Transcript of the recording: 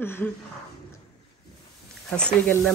ಹಸುವಿಗೆಲ್ಲ.